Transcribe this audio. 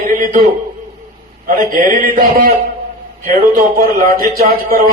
ઘેરી લીધું અને ઘેરી લીધા બાદ ખેડૂતો પર લાઠીચાર્જ કરવા.